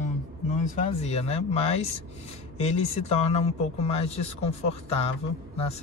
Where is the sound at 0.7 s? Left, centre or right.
Centre.